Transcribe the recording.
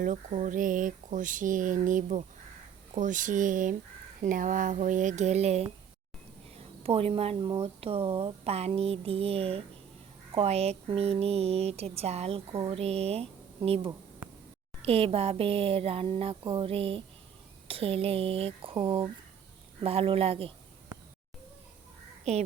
করে কষিয়ে নিব। কষিয়ে নেওয়া হয়ে গেলে পরিমাণ মতো পানি দিয়ে কয়েক মিনিট জাল করে নিব। এভাবে রান্না করে খেলে খুব ভালো লাগে।